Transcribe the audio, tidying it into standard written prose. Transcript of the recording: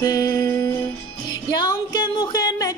Y aunque mujer me